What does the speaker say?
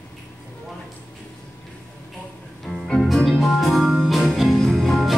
1, 2, 3, 4.